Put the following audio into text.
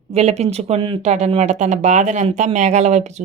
విలపించుకుంటాడనమాట. తన బాధనంతా మేఘాల వైపు.